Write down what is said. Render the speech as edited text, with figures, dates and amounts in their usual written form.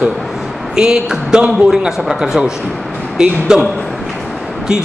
एकदम बोरिंग अशा प्रकारच्या गोष्टी, एकदम की.